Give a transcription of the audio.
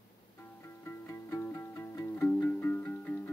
(no speech)